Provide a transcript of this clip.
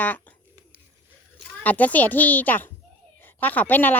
อาจจะเสียทีจ้ะ ถ้าเขาเป็นอะไร